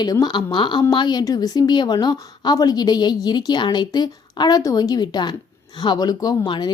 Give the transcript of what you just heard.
மேலும் அம்மா அம்மா என்று விசும்பியவனோ அவள் இடையை இறுக்கி அணைத்து அழ துவங்கி விட்டான். அவளுக்கோ.